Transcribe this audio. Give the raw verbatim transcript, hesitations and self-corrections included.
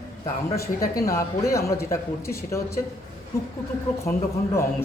তা আমরা সেটাকে না করে আমরা যেটা করছি সেটা হচ্ছে টুকরো টুকরো খণ্ড খণ্ড অংশ।